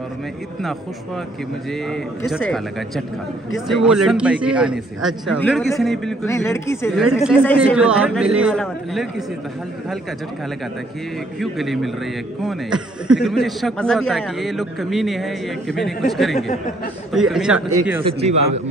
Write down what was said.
और मैं इतना खुश हुआ कि मुझे झटका लगा, झटका। किससे? वो लड़की से? के आने से। अच्छा। लड़की से नहीं, बिल्कुल। नहीं, लड़की से। लड़की से जो आप मिले। लड़की से तो हल्का झटका लगा था कि क्यों गले मिल रही है, कौन है, लेकिन मुझे शक हुआ था कि ये लोग कमीने हैं, ये कमीने कुछ करेंगे। तो कमीने कुछ अच्छा, एक किया उसने। सच्ची बात।